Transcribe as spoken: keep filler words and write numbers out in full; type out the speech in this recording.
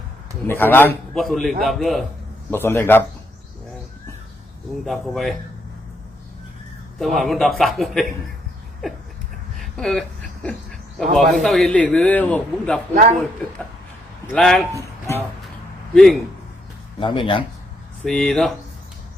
นี่ข้างล่าง บ่สนเลขดับเด้อ บ่สนเลขดับ มึงดับเข้าไปแต่ว่ามันดับสามเลยก็บอกมึงต้องเห็นเลขเลยบอกมึงดับกูล่างเอาวิ่ง ล่างเป็นหยัง สี่เนาะ